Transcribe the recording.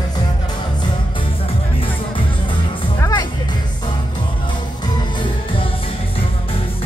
Давайте.